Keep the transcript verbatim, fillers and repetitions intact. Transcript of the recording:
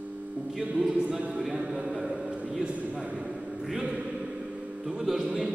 Уке должен знать варианты атаки, потому что если наге врет, то вы должны